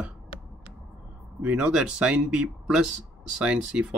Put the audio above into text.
We know that sin B plus sin C.